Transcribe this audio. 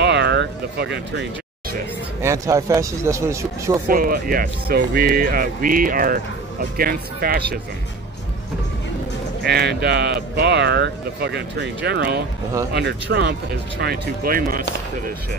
Barr, the fucking attorney general. Anti-fascist, that's what it's short for? So, yes, so we are against fascism. And Barr, the fucking attorney general, under Trump, is trying to blame us for this shit.